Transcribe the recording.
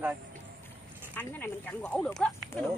Anh cái này mình cặn gỗ được á.